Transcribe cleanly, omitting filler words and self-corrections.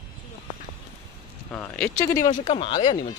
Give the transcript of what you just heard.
啊，哎，这个地方是干嘛的呀？你们？